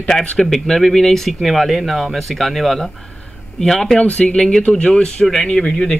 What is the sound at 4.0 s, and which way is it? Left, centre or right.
Speech, left.